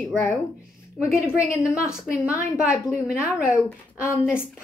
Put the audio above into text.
Row. We're going to bring in the Masculine Mind by Blumene Arrow and this